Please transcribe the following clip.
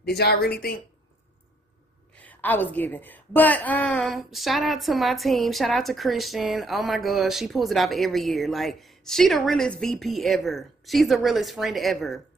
Did y'all really think? I was giving. But shout out to my team. Shout out to Christian. Oh my gosh, she pulls it off every year. Like, she the realest VP ever. She's the realest friend ever.